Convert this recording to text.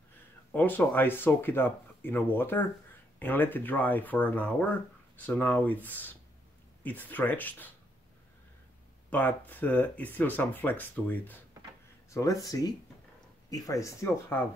Also, I soak it up in a water and let it dry for an hour. So now it's stretched, but it's still some flex to it. So let's see if I still have.